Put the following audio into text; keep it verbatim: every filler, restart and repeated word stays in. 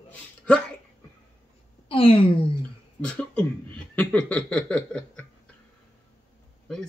Hi. Mm. Man,